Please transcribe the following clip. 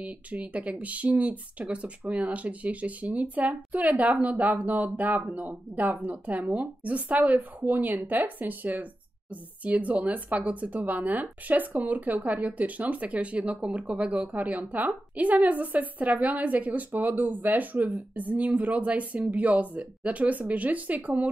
Czyli tak jakby sinic, czegoś, co przypomina nasze dzisiejsze sinice, które dawno, dawno, dawno, dawno temu zostały wchłonięte, w sensie zjedzone, sfagocytowane przez komórkę eukariotyczną, przez jakiegoś jednokomórkowego eukarionta i zamiast zostać strawione z jakiegoś powodu weszły z nim w rodzaj symbiozy. Zaczęły sobie żyć w tej komórce.